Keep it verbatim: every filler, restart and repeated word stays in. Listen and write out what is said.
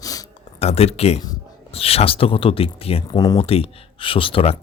তাদেরকে স্বাস্থ্যগত দিক দিয়ে কোনো মতেই সুস্থ রাখতে।